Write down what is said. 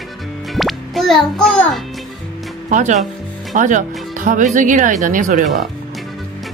こらこら。あじゃあ、食べず嫌いだね、それは。